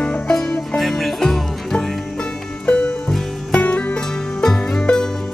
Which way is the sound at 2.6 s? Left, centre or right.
Left.